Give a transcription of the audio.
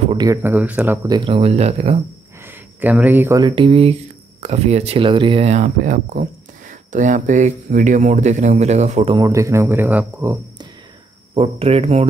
48 megapixel आपको देखने को मिल जाएगा। कैमरे की क्वालिटी भी काफ़ी अच्छी लग रही है यहाँ पे आपको। तो यहाँ पे एक वीडियो मोड देखने को मिलेगा, फ़ोटो मोड देखने को मिलेगा आपको, पोर्ट्रेट मोड।